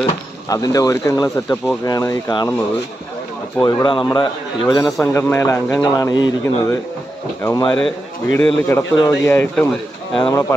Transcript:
അതിന്റെ ഒരുക്കങ്ങളും സെറ്റപ്പും ഒക്കെയാണ് ഈ കാണുന്നത്. അപ്പോൾ ഇവിടെ നമ്മുടെ യുവജന സംഘടനയിലെ അംഗങ്ങളാണ് ഈ ഇരിക്കുന്നത്. അവന്മാർ വീടുകളിൽ കിടപ്പ് രോഗിയായിട്ടും നമ്മുടെ.